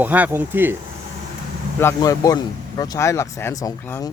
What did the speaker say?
วก5คงที่ หลักหน่วยบนเราใช้หลักแสน2ครั้ง